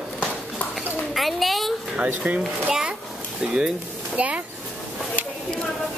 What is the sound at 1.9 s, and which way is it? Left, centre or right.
Speech, right.